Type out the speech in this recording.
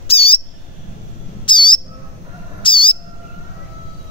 (no speech)